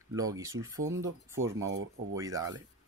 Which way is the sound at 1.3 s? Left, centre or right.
Right.